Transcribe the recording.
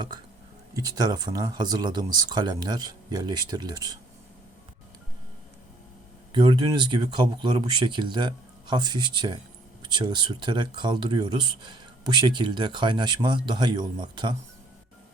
İki tarafına hazırladığımız kalemler yerleştirilir. Gördüğünüz gibi kabukları bu şekilde hafifçe bıçağı sürterek kaldırıyoruz. Bu şekilde kaynaşma daha iyi olmakta.